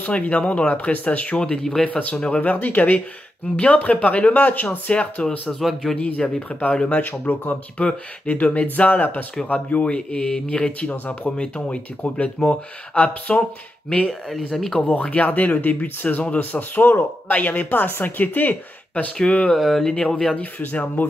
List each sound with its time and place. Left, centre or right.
0.0 s speech: left
1.4 s speech: centre
1.9 s speech: left
5.6 s speech: centre
5.9 s speech: left
7.0 s speech: left
9.8 s speech: centre
14.3 s speech: centre
14.9 s speech: left
19.5 s speech: centre
20.3 s speech: left
20.8 s speech: left